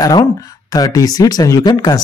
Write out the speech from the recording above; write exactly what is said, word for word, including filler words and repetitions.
Around thirty seats, and you can consider.